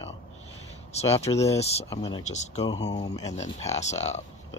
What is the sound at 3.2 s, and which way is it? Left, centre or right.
Speech, left.